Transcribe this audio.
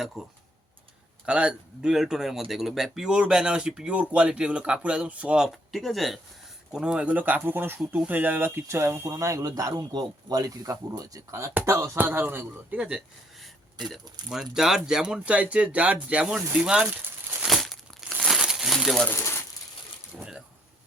দেখো, colour dual টোনের মধ্যে। এগুলো pure Banarasi, pure quality. এগুলো কাপড় একদম সফট, ঠিক আছে? কোনো এগুলো কাপড় কোনো সুতো উঠে যাবে বা কিচ্ছু হবে এমন কোনো না। এগুলো দারুণ কোয়ালিটির কাপড় রয়েছে, কালারটা অসাধারণ এগুলো, ঠিক আছে? এই দেখো, মানে যার যেমন চাইছে, যার যেমন ডিমান্ড দিতে পারবো। এই দেখো।